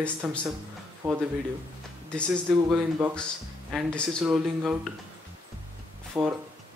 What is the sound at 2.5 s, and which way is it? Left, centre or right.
Speech, centre.